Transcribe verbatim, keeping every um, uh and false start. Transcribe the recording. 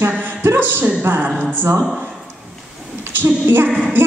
Proszę bardzo. Czy jak, jak